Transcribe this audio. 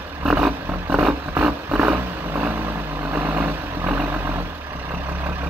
(no speech)